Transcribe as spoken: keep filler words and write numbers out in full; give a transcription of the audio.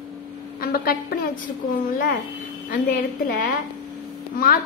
நம்ம கட் பண்ணி வச்சுருக்கோம்ல அந்த இடத்துல மார்க்.